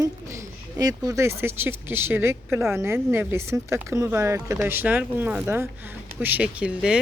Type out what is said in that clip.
Evet, burada ise çift kişilik planet nevresim takımı var arkadaşlar. Bunlar da bu şekilde.